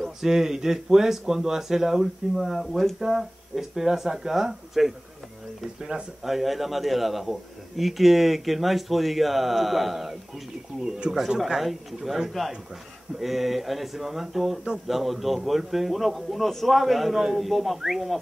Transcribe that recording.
Sí, y después cuando hace la última vuelta, esperas acá. Sí. Esperas ahí la madera abajo. Y que el maestro diga Chukai. Chukai. Chukai. En ese momento damos dos golpes. Uno suave y uno un poco más.